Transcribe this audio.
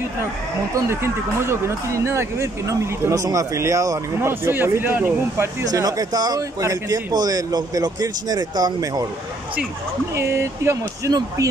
Otro montón de gente como yo que no tiene nada que ver, que no militó Que no son afiliados a ningún partido político. Soy afiliado a ningún partido, nada. sino Que estaban en el tiempo de los Kirchner estaban mejor. Sí, digamos, yo no pienso.